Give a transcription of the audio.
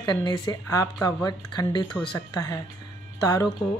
करने से आपका व्रत खंडित हो सकता है। तारों को।